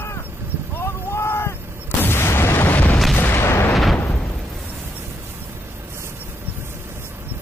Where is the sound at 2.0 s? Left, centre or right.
Left.